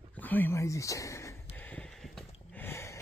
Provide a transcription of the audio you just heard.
Cum îi mai zice?